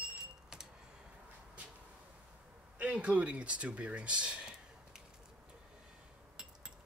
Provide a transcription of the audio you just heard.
Including its two bearings.